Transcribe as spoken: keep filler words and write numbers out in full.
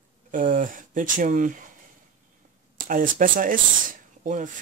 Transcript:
äh, Bildschirm alles besser ist, ohne